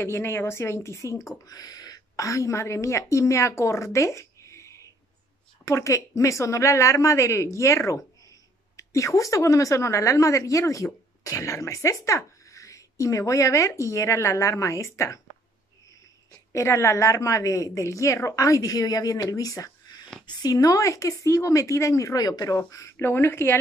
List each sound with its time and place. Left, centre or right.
0.0 s speech: left
1.4 s a woman's voice: left
16.5 s speech: left
23.0 s speech: left